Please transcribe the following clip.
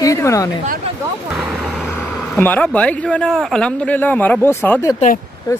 ईद मनाने। हमारा बाइक जो है ना अल्हम्दुलिल्लाह हमारा बहुत साथ देता है। तो।